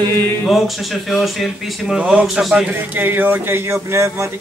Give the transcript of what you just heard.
Δόξα σοι ο Θεός, η ελπίς ημών, δόξα σοι. Δόξα Πατρί και Υιώ και Αγίω Πνεύματι.